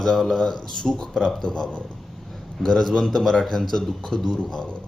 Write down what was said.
समाजाला सुख प्राप्त व्हावं, गरजवंत मराठ्यांचं दुःख दूर व्हावं.